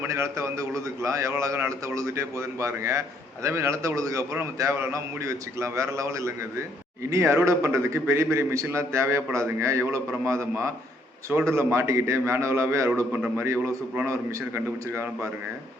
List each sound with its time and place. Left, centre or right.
0.1 s a man's voice: right